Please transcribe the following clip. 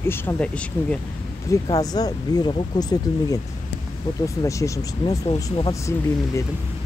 Ешқандай ешкімге приказы, бұйрығы көрсетілмеген. Вот осындай шешім шықты. Мен сол үшін оған сенбеймін дедім.